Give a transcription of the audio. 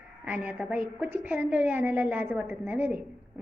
आणि आता बायकोची फेअर लवली आणायला लाज वाटत नाही रे.